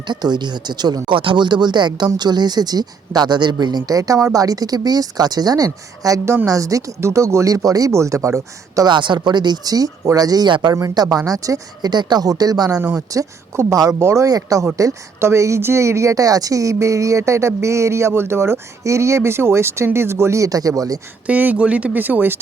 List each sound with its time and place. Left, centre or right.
0.1 s speech: right
6.2 s a woman's voice: right
8.9 s speech: right
10.5 s speech: right
10.8 s speech: right
13.1 s a woman's voice: right
21.2 s speech: centre